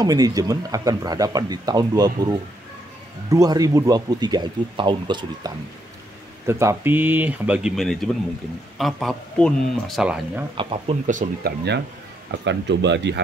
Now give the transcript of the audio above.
Manajemen akan berhadapan di tahun 2023 itu tahun kesulitan. Tetapi bagi manajemen mungkin apapun masalahnya, apapun kesulitannya akan coba dihadapi.